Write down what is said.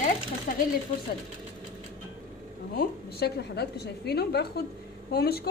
فاستغل الفرصة دي اهو بالشكل اللي حضراتكم شايفينه. باخد، هو مش.